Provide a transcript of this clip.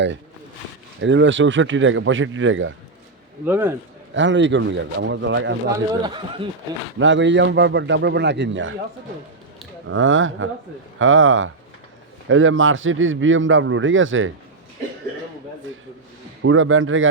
এটা হলো 64 টাকা, 65 টাকা। এখন এই করবি কেন? আমরা তো না এই যেমন বারবার ডাবল না কিন না। হ্যাঁ হ্যাঁ, এই যে মার্সিডিজ BMW, ঠিক আছে, পুরো ব্যান্ডের গাড়ি।